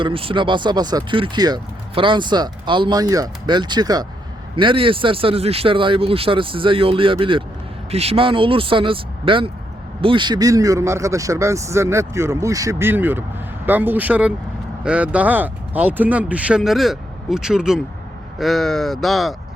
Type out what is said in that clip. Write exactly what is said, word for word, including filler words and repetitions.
Üstüne basa basa Türkiye, Fransa, Almanya, Belçika, nereye isterseniz Üçler dayı bu kuşları size yollayabilir. Pişman olursanız ben bu işi bilmiyorum arkadaşlar. Ben size net diyorum. Bu işi bilmiyorum. Ben bu kuşların e, daha altından düşenleri uçurdum. E, daha.